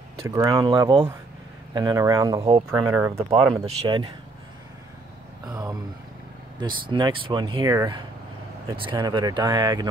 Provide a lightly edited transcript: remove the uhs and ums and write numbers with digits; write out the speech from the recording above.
To ground level, and then around the whole perimeter of the bottom of the shed. This next one here, it's kind of at a diagonal.